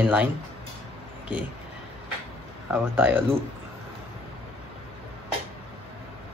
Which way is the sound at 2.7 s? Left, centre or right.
Centre.